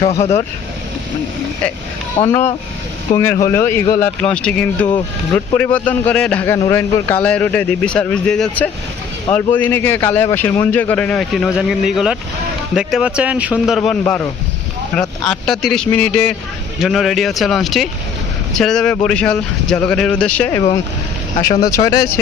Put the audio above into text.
সহদর অন্য কুঙের হলেও ইগল 8 লঞ্চটি কিন্তু রুট পরিবর্তন করে ঢাকা নুরাইনপুর কালায়া রুটে দিব্যি সার্ভিস দিয়ে যাচ্ছে। অল্প দিনে কালায়াবাসীর মন জয় করে নেওয়া একটি নৌযান কিন্তু ইগল 8। দেখতে পাচ্ছেন সুন্দরবন 12 রাত 8টা 30 মিনিটের জন্য রেডি হচ্ছে লঞ্চটি, ছেড়ে যাবে বরিশাল ঝালকাঠির উদ্দেশ্যে এবং সন্ধ্যা 6টায়।